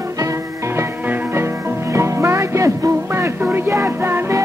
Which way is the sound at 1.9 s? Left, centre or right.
Right.